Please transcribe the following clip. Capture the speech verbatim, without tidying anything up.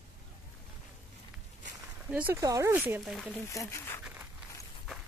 Eller så klarar de sig helt enkelt inte.